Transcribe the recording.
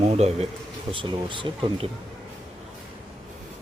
మూడు అవే question words 20.